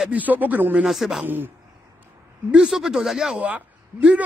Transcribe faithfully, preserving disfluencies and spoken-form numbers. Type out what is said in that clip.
Biso bokende komenacer bango, biso mpe tozali awa bino.